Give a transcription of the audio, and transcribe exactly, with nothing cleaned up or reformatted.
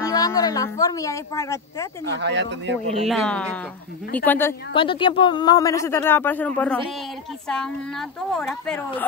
Iba dándole la forma y ya después al ratito ya tenía el porrón. Ajá, ya tenía el porrón bien bonito. ¿Y cuánto, cuánto tiempo más o menos se tardaba para hacer un porrón? Hombre, quizás unas dos horas, pero...